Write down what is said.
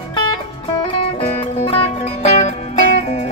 (no speech)